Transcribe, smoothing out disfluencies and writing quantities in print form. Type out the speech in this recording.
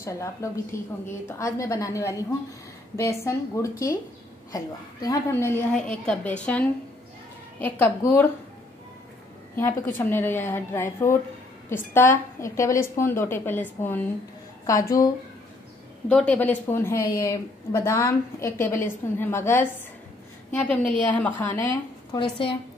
इंशाअल्लाह आप लोग भी ठीक होंगे। तो आज मैं बनाने वाली हूँ बेसन गुड़ की हलवा। तो यहाँ पे हमने लिया है 1 कप बेसन, 1 कप गुड़, यहाँ पे कुछ हमने लिया है ड्राई फ्रूट, पिस्ता 1 table spoon, 2 table spoon काजू, 2 टेबल स्पून है ये बादाम, 1 टेबल स्पून है मगज़। यहाँ पे हमने लिया है मखाने थोड़े से।